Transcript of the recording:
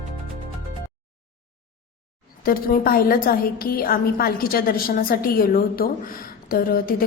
तर तुम्ही पाहिलंच आहे की आम्ही पालखीच्या दर्शनासाठी गेलो होतो. तर तिथे.